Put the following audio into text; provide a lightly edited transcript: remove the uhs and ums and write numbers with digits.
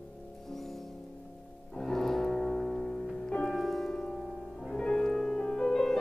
(no speech)